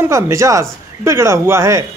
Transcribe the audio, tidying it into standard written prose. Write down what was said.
का मिजाज बिगड़ा हुआ है।